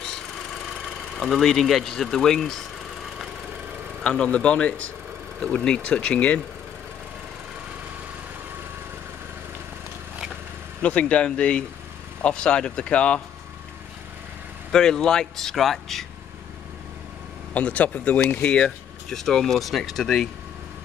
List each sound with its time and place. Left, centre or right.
1.1 s speech: centre
4.0 s speech: left
10.8 s speech: left
14.7 s speech: centre
17.6 s speech: left
18.5 s a sound: left
19.1 s speech: centre